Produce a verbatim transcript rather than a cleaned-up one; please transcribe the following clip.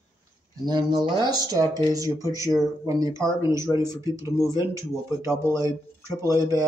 And then the last step is you put your, when the apartment is ready for people to move into, we'll put double A, triple A batteries.